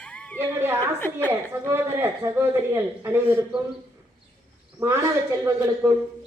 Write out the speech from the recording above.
என்னுடைய ஆசிரியர் சகோதர சகோதரிகள் அனைவருக்கும், மாணவ செல்வங்களுக்கும்.